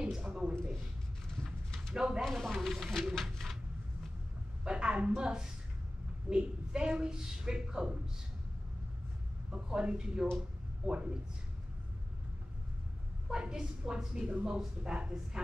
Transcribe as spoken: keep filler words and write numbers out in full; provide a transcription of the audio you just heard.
Are going there. No vagabonds are hanging out. But I must meet very strict codes according to your ordinance. What disappoints me the most about this